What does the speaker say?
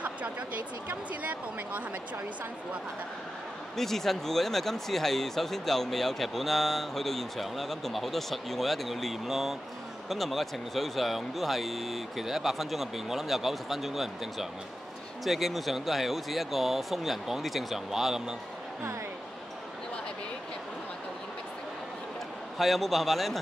合作咗幾次，今次呢一部命案係咪最辛苦啊？拍得？呢次辛苦嘅，因為今次係首先就未有劇本啦，去到現場啦，咁同埋好多術語我一定要念咯。咁同埋個情緒上都係其實100分鐘入邊，我諗有90分鐘都係唔正常嘅，即係基本上都係好似一個瘋人講啲正常話咁咯。嗯。你話係俾劇本同埋導演逼成嘅？係啊，冇辦法咧，因為。